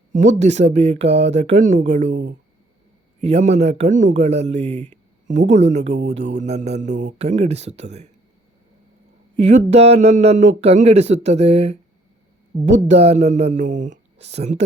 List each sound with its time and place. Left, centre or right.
0.3 s a man's voice: right
2.0 s speech: right
3.2 s a man's voice: right
9.3 s a man's voice: right